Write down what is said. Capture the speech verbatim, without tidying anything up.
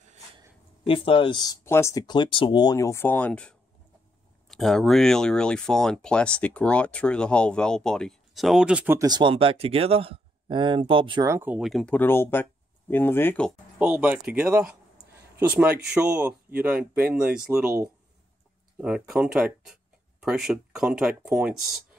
If those plastic clips are worn, you'll find uh, really, really fine plastic right through the whole valve body. So we'll just put this one back together, and Bob's your uncle. We can put it all back in the vehicle. All back together. Just make sure you don't bend these little uh, contact, pressure contact points.